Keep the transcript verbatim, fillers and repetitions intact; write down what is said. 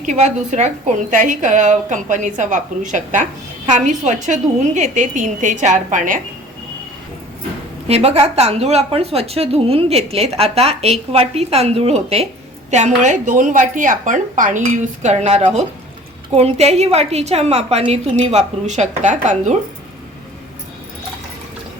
किंवा दुसरा कोणत्याही क कंपनीचा वापरू शकता. हा मी स्वच्छ धुवून घेते तीन ते चार पाण्यात. हे बघा, तांदूळ आपण स्वच्छ धुवून घेतलेत. आता एक वाटी तांदूळ होते, त्यामुळे दोन वाटी आपण पाणी यूज करणार आहोत. कोणत्याही वाटीच्या मापाने तुम्ही वापरू शकता तांदूळ.